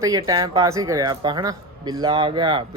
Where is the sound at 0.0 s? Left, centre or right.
Centre.